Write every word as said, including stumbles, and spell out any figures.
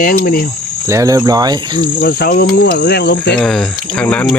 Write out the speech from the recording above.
งมื้อนี้ แล้วเรียบร้อย อืมวันเสาร์ล้มง่วงแรงล้มเป็ด เออทางนั้น.